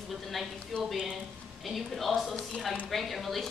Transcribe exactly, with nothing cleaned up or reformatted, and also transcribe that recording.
With the Nike FuelBand, and you could also see how you rank in relation.